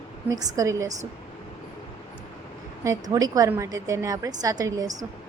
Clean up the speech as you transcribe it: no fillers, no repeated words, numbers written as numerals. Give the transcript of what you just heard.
Mix કરી લેશું અને થોડીક વાર માટે તેને આપણે સાતળી લેશું.